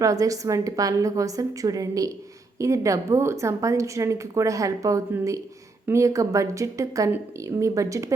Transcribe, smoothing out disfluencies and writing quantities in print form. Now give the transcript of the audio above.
Projects వంటి పనుల కోసం చూడండి. ఇది డబ్బు సంపాదించడానికి కూడా హెల్ప్ అవుతుంది. మీ బడ్జెట్.